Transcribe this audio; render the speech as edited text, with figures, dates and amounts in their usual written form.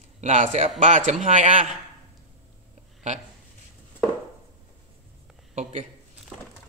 Là sẽ 3.2A. Đấy. Ok.